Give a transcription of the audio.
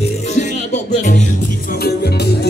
Sing about brother.